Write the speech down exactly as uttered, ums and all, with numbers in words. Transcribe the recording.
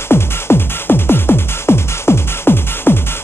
(no speech)